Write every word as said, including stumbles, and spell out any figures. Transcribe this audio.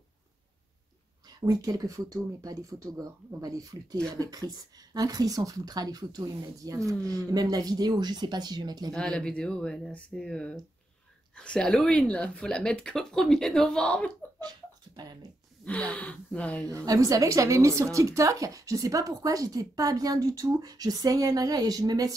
Oui, quelques photos, mais pas des photos gore. On va les flouter avec Chris. Hein, Chris, on floutera les photos, il m'a dit. Hein. Hmm. Et même la vidéo, je sais pas si je vais mettre la vidéo. Ah, la vidéo, ouais, elle est assez... Euh... C'est Halloween, là. Faut la mettre qu'au premier novembre. Je peux pas la mettre. Non. Non, non, ah, vous savez que j'avais mis sur TikTok, je sais pas pourquoi, j'étais pas bien du tout. Je saignais le machin et je me mets